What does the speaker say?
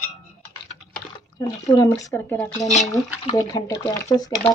चलो पूरा मिक्स करके रख लेना ये 1.5 घंटे के वास्ते। उसके बाद।